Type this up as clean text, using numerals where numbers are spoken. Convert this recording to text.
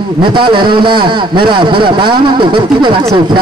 नेपाल हेरौँला, मेरा बुढा बाबाको कतिको राख्छौ।